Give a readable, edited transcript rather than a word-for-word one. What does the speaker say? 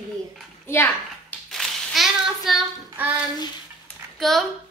Yeah. And also, go.